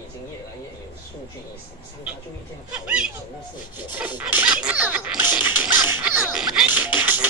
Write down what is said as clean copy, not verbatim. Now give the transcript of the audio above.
已经越来越有数据意识，商家就一定要考虑什么是我。